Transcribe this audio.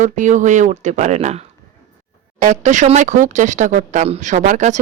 প্রিয় হয়ে উঠতে পারে না। একটা সময় খুব চেষ্টা করতাম সবার কাছে।